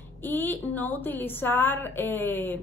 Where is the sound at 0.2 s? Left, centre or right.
Centre.